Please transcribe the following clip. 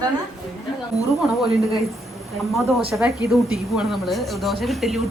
ഊറ് പോണ പോലെ ഉണ്ട് ഗൈസ്. അമ്മ ദോശ പാക്ക് ചെയ്ത് ഊട്ടിക്ക് പോവാണ് നമ്മള്. ദോശ കിട്ടില്ല.